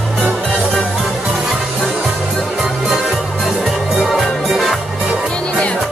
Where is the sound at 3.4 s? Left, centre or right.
Centre.